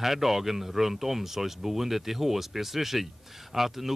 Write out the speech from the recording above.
Här dagen runt omsorgsboendet i HSBs regi att.